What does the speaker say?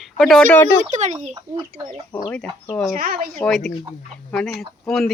ওটো ওটো ওটো। উঠতে পারে যে, উঠতে পারে। ওই দেখো, ওই দিক, মানে কোন।